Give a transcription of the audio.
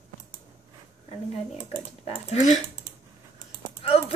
I think I need to go to the bathroom. Oh.